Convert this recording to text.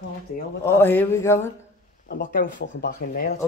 Can't deal with that. Oh, here we going. I'm not going fucking back in there.